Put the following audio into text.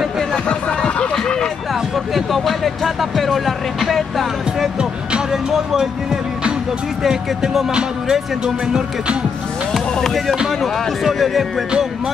Que la cosa es completa, porque tu abuela es chata, pero la respeta. Lo acepto, para el morbo él tiene virtud. Lo triste es que tengo más madurez siendo menor que tú. En serio, hermano, tú solo eres huevón.